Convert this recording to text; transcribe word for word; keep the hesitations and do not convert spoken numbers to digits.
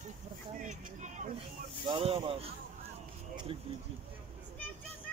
Да, бе, ама... Трик гриди.